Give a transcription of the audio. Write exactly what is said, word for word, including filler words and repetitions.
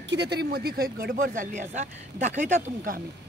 कितें तरी मदीं खंय गडबड जाल्ली आसा, दाखयता तुमकां आमी.